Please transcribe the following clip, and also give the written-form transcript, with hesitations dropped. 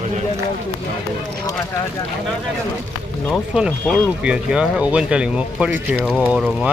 916 રૂપિયા થયા છે. 39 મગફળી છે, હવાવાળો માલ.